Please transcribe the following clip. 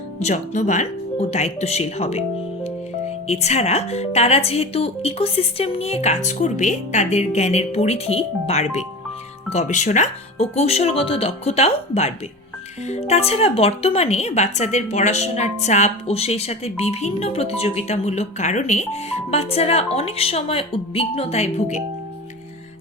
যত্নবান ও দায়িত্বশীল হবে। এছাড়া তারা যেহেতু ইকোসিস্টেম নিয়ে কাজ করবে, তাদের জ্ঞানের পরিধি বাড়বে, গবেষণা ও কৌশলগত দক্ষতাও বাড়বে। তাছাড়া বর্তমানে বাচ্চাদের পড়াশোনার চাপ ও সেই সাথে বিভিন্ন প্রতিযোগিতামূলক কারণে বাচ্চারা অনেক সময় উদ্বিগ্নতায় ভোগে।